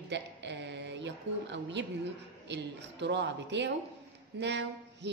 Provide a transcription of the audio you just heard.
يبدأ يقوم أو يبني الاختراع بتاعه. Now he.